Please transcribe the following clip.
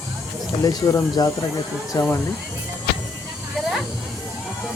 సలేశ్వరం జాతరకి అయితే వచ్చామండి.